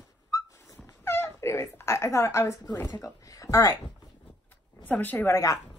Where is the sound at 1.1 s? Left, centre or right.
Left.